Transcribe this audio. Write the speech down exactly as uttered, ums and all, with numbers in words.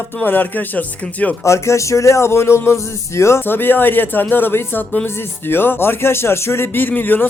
Yaptım hani arkadaşlar, sıkıntı yok. Arkadaş şöyle abone olmanızı istiyor. Tabii ayrıyeten de arabayı satmamızı istiyor. Arkadaşlar, şöyle bir milyona.